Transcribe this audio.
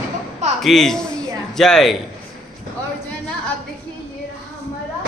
की जय। और जो है ना, आप देखिए ये रहा हमारा।